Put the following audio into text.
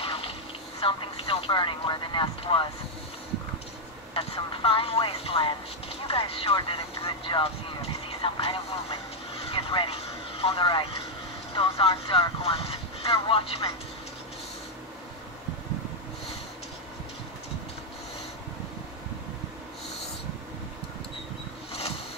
You. Something's still burning where the nest was. That's some fine wasteland. You guys sure did a good job here. I see some kind of movement. Get ready. On the right. Those aren't dark ones. They're watchmen.